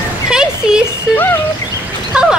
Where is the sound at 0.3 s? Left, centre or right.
Centre.